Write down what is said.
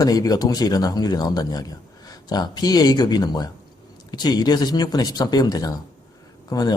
AB가 동시에 일어날 확률이 나온다는 이야기야. 자, PA 교B는 뭐야? 그치? 1에서 16분의 13 빼면 되잖아. 그러면.